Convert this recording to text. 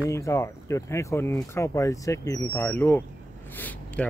นี่ก็จุดให้คนเข้าไปเช็คอินถ่ายรูป แต่